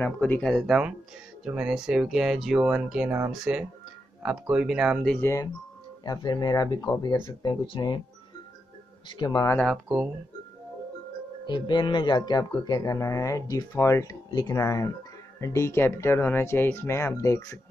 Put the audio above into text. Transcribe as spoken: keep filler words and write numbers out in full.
आपको दिखा देता हूँ जो मैंने सेव किया है जियो वन के नाम से। आप कोई भी नाम दीजिए या फिर मेरा भी कॉपी कर सकते हैं, कुछ नहीं। उसके बाद आपको A P N में जाके आपको क्या करना है, डिफ़ॉल्ट लिखना है। डी कैपिटल होना चाहिए इसमें, आप देख सकते हैं।